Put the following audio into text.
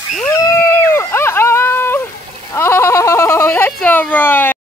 Woo! Uh-oh! Oh, that's all right.